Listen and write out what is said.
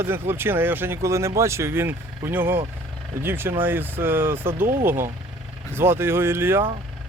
Один хлопчина, я його ще ніколи не бачив. У нього дівчина із Садового, звати його Ілля.